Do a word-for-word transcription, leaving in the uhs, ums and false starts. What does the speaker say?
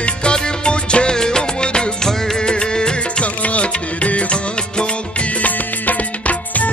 कर मुझे उम्र भर का। तेरे हाथों की।